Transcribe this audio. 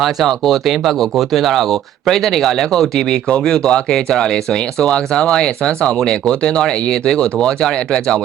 ဘာကြောင့်ကိုအသင်းဘက်ကိုဂိုးသွင်းသွားတာကိုပရိသတ်တွေကလက်ခုပ်တီးပြီးဂုဏ်ပြုသွားခဲ့ကြတာလဲဆိုရင်အဆိုပါကစားသမားရဲ့စွမ်းဆောင်မှုနဲ့ဂိုးသွင်းသွားတဲ့အရည်အသွေးကိုသဘောကျတဲ့အတွက်ကြောင့်။